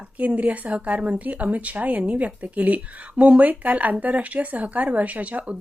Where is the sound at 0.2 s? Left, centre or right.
Right.